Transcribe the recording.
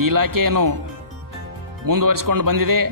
ಇಲಾಖೆಯನ್ನು ಮುಂದುವರಿಸಿಕೊಂಡು ಬಂದಿದೆ.